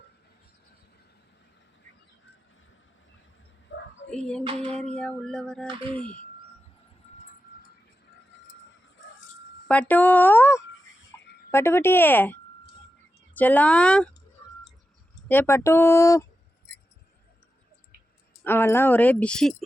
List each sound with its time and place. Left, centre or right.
3.7 s bow-wow: left
4.1 s speech: centre
9.6 s speech: centre
15.3 s speech: centre
18.4 s speech: centre